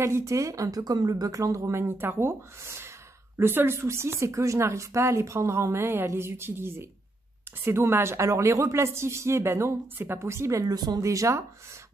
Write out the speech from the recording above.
Qualité, un peu comme le Buckland Romani Tarot. Le seul souci, c'est que je n'arrive pas à les prendre en main et à les utiliser. C'est dommage. Alors, les replastifier, ben non, c'est pas possible, elles le sont déjà.